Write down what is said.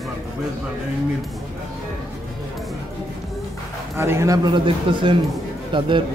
Best burger in Mirpur. আর এখানে আপনারা দেখতেছেন তাদের।